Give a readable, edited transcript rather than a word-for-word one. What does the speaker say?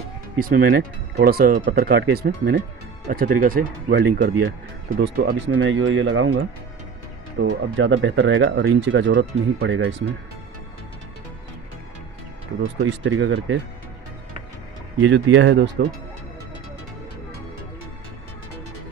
इसमें मैंने थोड़ा सा पत्थर काट के इसमें मैंने अच्छा तरीक़ा से वेल्डिंग कर दिया है। तो दोस्तों अब इसमें मैं ये लगाऊंगा तो अब ज़्यादा बेहतर रहेगा और इंच का ज़रूरत नहीं पड़ेगा इसमें। तो दोस्तों इस तरीका करके ये जो दिया है दोस्तों।